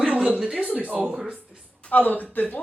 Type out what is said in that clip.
오히려 우리가 눈에 띌 수도 있어. 어, 그럴 수도 있어. 아, 너 그때.